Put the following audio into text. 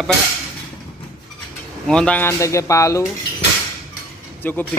Ngontang-antingke palu cukup.